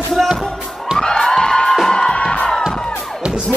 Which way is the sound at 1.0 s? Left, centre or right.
Centre.